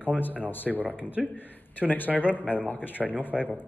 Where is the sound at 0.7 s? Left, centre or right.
Right.